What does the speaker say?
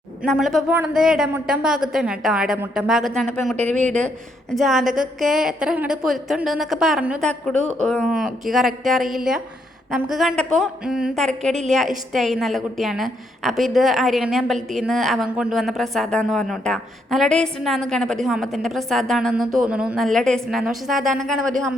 നമ്മളിപ്പോൾ പോണത് എടമുട്ടം ഭാഗത്താണ് കേട്ടോ. എടമുട്ടം ഭാഗത്താണ് പെൺകുട്ടിയുടെ വീട്. ജാതകമൊക്കെ എത്ര അങ്ങോട്ട് പൊരുത്തുണ്ട് എന്നൊക്കെ പറഞ്ഞു തക്കുടു. എനിക്ക് കറക്റ്റ് അറിയില്ല. നമുക്ക് കണ്ടപ്പോൾ തരക്കേടില്ല, ഇഷ്ടമായി, നല്ല കുട്ടിയാണ്. അപ്പോൾ ഇത് ആര്യങ്ങണി അമ്പലത്തിൽ നിന്ന് അവൻ കൊണ്ടുവന്ന പ്രസാദമാണെന്ന് പറഞ്ഞു കേട്ടോ. നല്ല ടേസ്റ്റ് ഉണ്ടായിരുന്നു. ഗണപതി ഹോമത്തിന്റെ പ്രസാദമാണെന്ന് തോന്നുന്നു. നല്ല ടേസ്റ്റ് ഉണ്ടായിരുന്നു. പക്ഷേ സാധാരണ ഗണപതി ഹോമം.